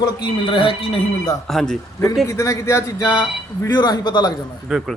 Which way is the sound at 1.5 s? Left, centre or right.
Centre.